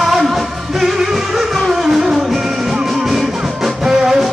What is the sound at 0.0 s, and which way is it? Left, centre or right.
Music, centre.